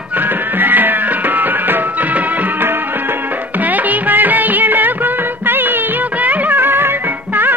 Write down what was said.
തരിവളയിളകും കൈയുകളാൽ.